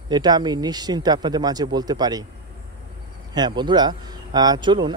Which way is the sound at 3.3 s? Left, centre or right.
Centre.